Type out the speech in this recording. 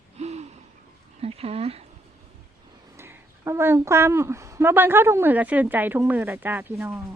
นะคะ มาเบิ่งเขาทุกมื้อก็ชื่นใจทุกมื้อละจ้าพี่น้อง